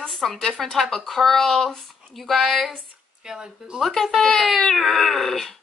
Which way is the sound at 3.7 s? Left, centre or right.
Centre.